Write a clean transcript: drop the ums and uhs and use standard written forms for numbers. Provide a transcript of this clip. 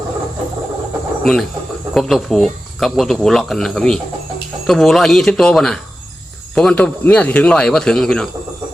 มันนี่กบตัวผู้กับกบตัวผู้ล็อกกันนะก็มี ตัวผู้120ตัวบ่น่ะ เพราะมันตัวเมียสิถึง100บ่ถึงพี่น้อง